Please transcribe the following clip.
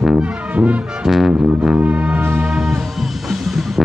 (no speech)